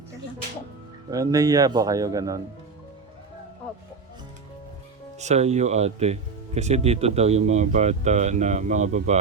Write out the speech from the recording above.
Eh, nahiya ba kayo ganon? Opo. Sa iyo, ate. Kasi dito daw yung mga bata na mga babae.